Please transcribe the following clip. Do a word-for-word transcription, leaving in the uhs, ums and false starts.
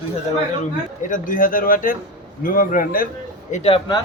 দুই হাজার ওয়াটের রুম, এটা দুই হাজার ওয়াটের নুমা ব্র্যান্ডের। এটা আপনার।